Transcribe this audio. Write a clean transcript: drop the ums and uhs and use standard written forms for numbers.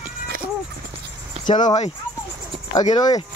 चलो भाई, आगे रो।